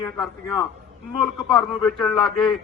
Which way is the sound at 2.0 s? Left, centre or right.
Centre.